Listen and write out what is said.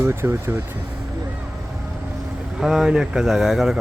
বুঝছি বুঝছি বুঝছি। ফাইন একটা জায়গা 11।